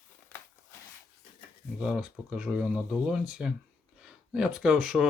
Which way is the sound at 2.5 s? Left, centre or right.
Centre.